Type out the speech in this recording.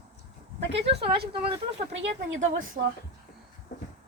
Таке чувство, начебто вони просто приєднані до весла.